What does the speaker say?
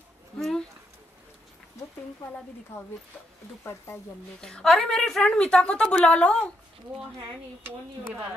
वो पिंक वाला भी दिखाओ with dupatta yellow colour. अरे मेरी फ्रेंड मिता को तो बुला लो। वो है नहीं, फोन नहीं।